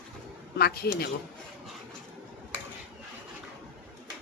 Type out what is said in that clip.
মাখিয়ে নেব।